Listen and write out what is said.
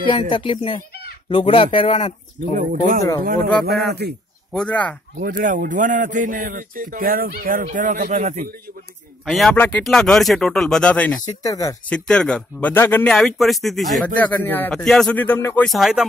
રૂપિયાની તકલીફ ને લુગડા પહેરવાના, ઓઢવા નથી, ગોદડા ગોદડા ઓઢવાના નથી ને પહેરવા કપડા નથી. અહીંયા આપણા કેટલા ઘર છે ટોટલ બધા થઈને? 70 ઘર. 70 ઘર. બધા ઘરની આવી જ પરિસ્થિતિ છે? બધા ઘરની. અત્યાર સુધી તમને કોઈ સહાયતા?